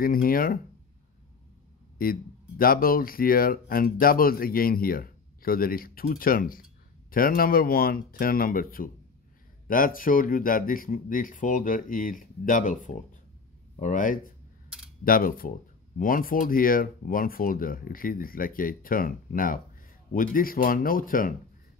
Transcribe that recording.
In here, it doubles here and doubles again here. So there is two turns. Turn number one, turn number two. That shows you that this folder is double fold. All right? Double fold. One fold here, one fold there. You see, it's like a turn. Now, with this one, no turn.